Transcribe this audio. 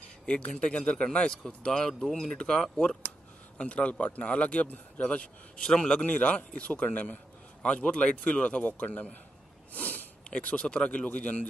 1 घंटे के अंदर करना है इसको, 2 मिनट का और अंतराल पाटना। हालांकि अब ज़्यादा श्रम लग नहीं रहा इसको करने में। आज बहुत लाइट फील हो रहा था वॉक करने में। 117 किलो की।